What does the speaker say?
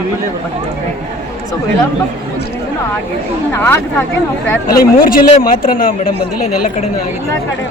So ವಿಳಂಬ ಮುಂಚಿನಿಂದನೂ ಆಗಿದೆ, ಇನ್ನು ಆಗದ ಹಾಗೆ ನಾವು ಪ್ರಯತ್ನ. ಅಲ್ಲಿ ಮೂರು ಜಿಲ್ಲೆ ಮಾತ್ರ ಮೇಡಮ್ ಬಂದಿಲ್ಲ, ಎಲ್ಲ ಕಡೆನೂ ಆಗಿದೆ? ಎಲ್ಲ ಕಡೆ.